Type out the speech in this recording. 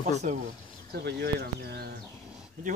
Passewu. Se pajoi na mě.